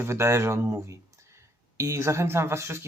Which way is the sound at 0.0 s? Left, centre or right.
Right.